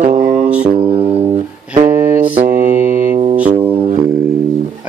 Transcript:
Do, Sol, Ré, Si, Sol, Ré.